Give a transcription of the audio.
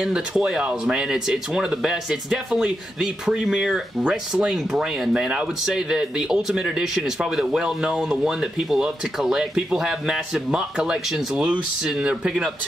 In the toy aisles, man. It's one of the best. It's definitely the premier wrestling brand, man. I would say that the Ultimate Edition is probably the well-known, the one that people love to collect. People have massive MOC collections loose, and they're picking up